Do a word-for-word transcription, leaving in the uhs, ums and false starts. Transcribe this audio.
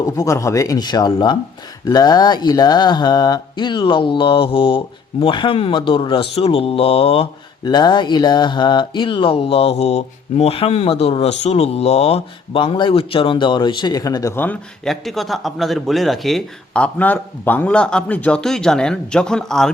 উপকার হবে ইনশাআল্লাহ। লা ইলাহা ইল্লাল্লাহ মুহাম্মাদুর রাসূলুল্লাহ, লা ইলাহা ইল্লাল্লাহ মুহাম্মাদুর রাসূলুল্লাহ বাংলায় উচ্চারণ দেওয়া রয়েছে। এখানে দেখুন, একটি কথা আপনাদের বলে রাখি, আপনার বাংলা আপনি যতই জানেন, যখন আরবি।